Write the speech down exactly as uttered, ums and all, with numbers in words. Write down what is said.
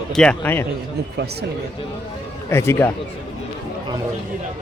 ક્યાં? અહીંયા? મુખવાસ છે ને. એ જીગા.